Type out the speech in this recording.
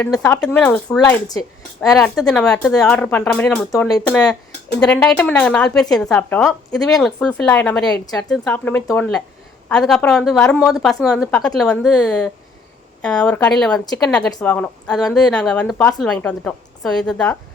ரெண்டு சாப்பிட்டதுமே நம்மளுக்கு ஃபுல்லாகிடுச்சு. வேறு அடுத்தது நம்ம அடுத்தது ஆர்டர் பண்ணுற மாதிரி நம்மளுக்கு தோணல. இந்த ரெண்டு ஐட்டமும் நாங்கள் 4 பேர் சேர்ந்து சாப்பிட்டோம். இதுவே எங்களுக்கு ஃபுல்ஃபில் ஆகின மாதிரி ஆகிடுச்சு. அடுத்தது சாப்பிடணுமே தோணல. அதுக்கப்புறம் வந்து வரும்போது பசங்க வந்து பக்கத்தில் வந்து ஒரு கடையில் வந்து சிக்கன் நகட்ஸ் வாங்கினோம். அது வந்து நாங்கள் வந்து பார்சல் வாங்கிட்டு வந்துட்டோம். ஸோ இதுதான்.